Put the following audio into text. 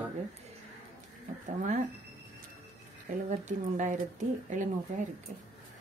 மொத்தமாக 73,700 ரூபா இருக்குது.